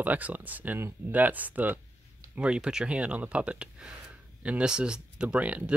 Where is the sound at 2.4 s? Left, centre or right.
Centre.